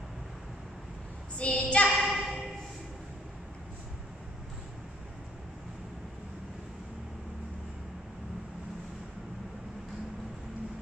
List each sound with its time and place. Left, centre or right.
1.4 s child singing: left
1.9 s child singing: centre